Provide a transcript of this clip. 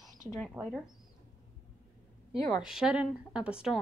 to drink later. You are shedding up a storm.